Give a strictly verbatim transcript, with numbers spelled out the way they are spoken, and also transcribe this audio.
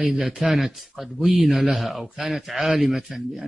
إذا كانت قد بين لها أو كانت عالمة.